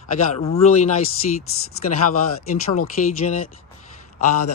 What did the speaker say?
I got really nice seats. It's going to have an internal cage in it that